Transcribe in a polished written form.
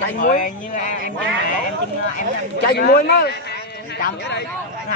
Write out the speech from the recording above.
Chạy muối. Như em chân mà em chân em chạy muối mà. Trăm.